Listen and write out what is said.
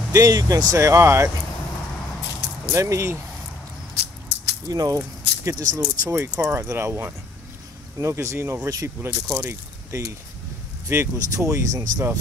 Then you can say, all right, let me, you know, get this little toy car that I want. You know, because, you know, rich people like to call they vehicles toys.